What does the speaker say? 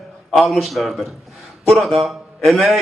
Almışlardır. Burada emeğe